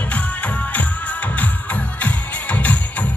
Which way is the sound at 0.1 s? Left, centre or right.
Left.